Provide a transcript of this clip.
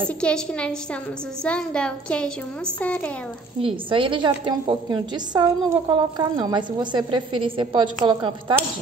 Esse queijo que nós estamos usando é o queijo mussarela. Isso, aí ele já tem um pouquinho de sal, eu não vou colocar não, mas se você preferir, você pode colocar uma pitadinha.